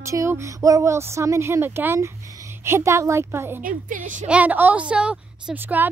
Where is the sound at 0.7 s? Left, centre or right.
Right.